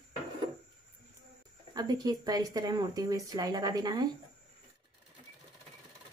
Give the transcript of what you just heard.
अब देखिए इस पर इस तरह मोड़ते हुए सिलाई लगा देना है।